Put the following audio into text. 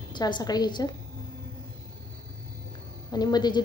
4 साखळ्या घ्यायच्या आणि मध्ये जे.